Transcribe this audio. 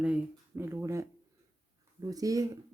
เลย ไม่รู้แล้ว ดูซิ